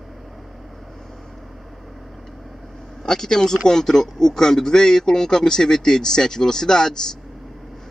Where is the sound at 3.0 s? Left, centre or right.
Centre.